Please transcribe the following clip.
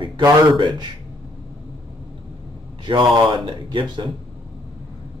Garbage. John Gibson.